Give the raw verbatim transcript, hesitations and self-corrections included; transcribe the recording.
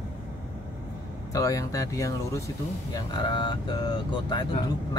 Kalau yang tadi yang lurus itu, yang arah ke kota itu Nah. dulu pernah.